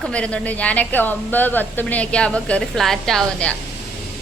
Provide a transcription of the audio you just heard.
വരുന്നുണ്ട്. ഞാനൊക്കെ 9-10 മണിയൊക്കെ ആകുമ്പോൾ കയറി ഫ്ലാറ്റ് ആവുന്നതാണ്.